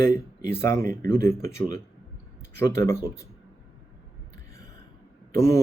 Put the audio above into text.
І самі люди почули, що треба хлопцям. Тому.